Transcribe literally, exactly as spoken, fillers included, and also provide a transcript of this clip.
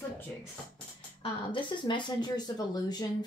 Slip jigs. Uh, this is Messengers of Illusion.